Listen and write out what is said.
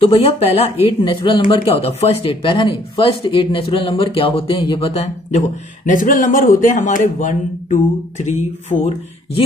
तो भैया पहला 8 नेचुरल नंबर क्या होता है, फर्स्ट 8, पहला नहीं, first 8 natural number क्या होते हैं ये पता है। देखो नेचुरल नंबर होते हैं हमारे 1 2 3 4, ये।